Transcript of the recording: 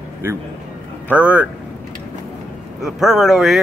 You pervert. There's a pervert over here.